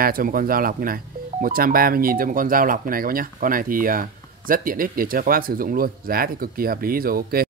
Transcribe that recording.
Cho một con dao lọc như này, 130.000 cho một con dao lọc như này các bác nhá. Con này thì rất tiện ích để cho các bác sử dụng luôn, giá thì cực kỳ hợp lý rồi, ok.